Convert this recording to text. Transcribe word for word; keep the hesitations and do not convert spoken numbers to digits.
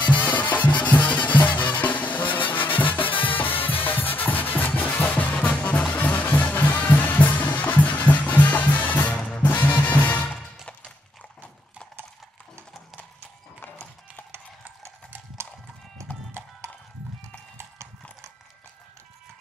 (no speech)